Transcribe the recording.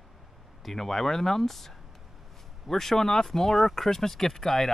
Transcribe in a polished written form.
Do you know why we're in the mountains? We're showing off more Christmas gift guide